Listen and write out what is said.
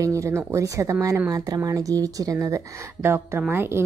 കഴിഞ്ഞിരുന്നു. 1% മാത്രമാണ് ജീവിച്ചിരുന്നത്. ഡോക്ടർമാർ.